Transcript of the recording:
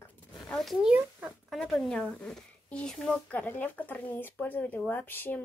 А вот у нее она поменяла. И есть много королев, которые не использовали вообще.